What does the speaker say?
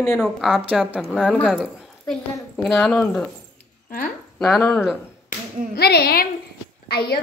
నేను ఆఫ్ చేస్తాను, నాన్న కాదు, జ్ఞానం నానోడు. మరేం అయ్యో.